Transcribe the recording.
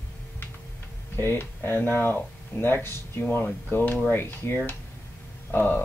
Okay, and now next you want to go right here.